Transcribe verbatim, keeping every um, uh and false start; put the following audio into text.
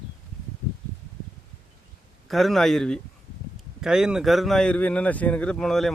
கருநாயுருவி. கயிறு கருநாயுருவி என்னென்ன செய்யணுங்கிறது போனதிலே.